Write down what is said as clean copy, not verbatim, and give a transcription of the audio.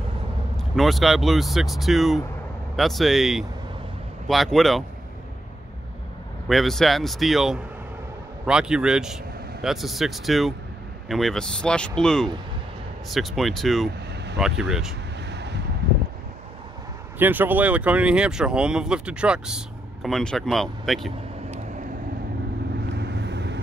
North Sky Blue 6.2, that's a Black Widow. We have a Satin Steel Rocky Ridge, that's a 6.2, and we have a Slush Blue 6.2 Rocky Ridge. Canton Chevrolet, Laconia, New Hampshire, home of lifted trucks. Come on and check them out. Thank you.